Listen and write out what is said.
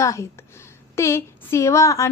आहेत. ते सेवा आणि.